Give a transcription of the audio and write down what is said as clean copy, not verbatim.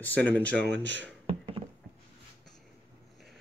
The cinnamon challenge.